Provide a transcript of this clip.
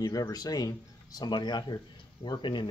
You've ever seen somebody out here working in.